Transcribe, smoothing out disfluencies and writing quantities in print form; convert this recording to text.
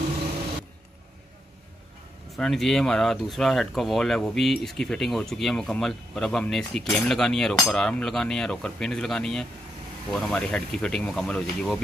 Friends ये हमारा दूसरा हेड का वॉल है, वो भी इसकी फिटिंग हो चुकी है मुकम्मल। और अब हमने इसकी केम लगानी है, रोकर आर्म लगानी है, रोकर पिन्स लगानी है और हमारे हेड की फिटिंग मुकम्मल हो जाएगी। वो भी।